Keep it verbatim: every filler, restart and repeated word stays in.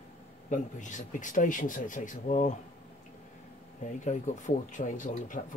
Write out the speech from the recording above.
London Bridge is a big station, so it takes a while. There you go, you've got four trains on the platform.